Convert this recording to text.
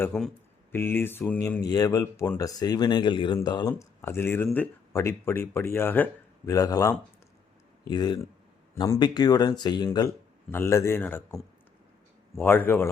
விலகும். பில்லி சூன்யம் ஏவல் போன்ற செய்வினைகள் இருந்தாலும் அதிலிருந்து படிப்படிப்படியாக விலகலாம். இது நம்பிக்கையுடன் செய்யுங்கள், நல்லதே நடக்கும். வாழ்க வளமுடன்.